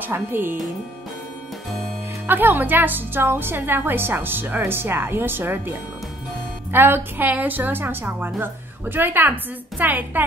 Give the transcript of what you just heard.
产品。OK，我们家的时钟现在会响12下，因为12点了。OK，12下响完了，我就会大致再带。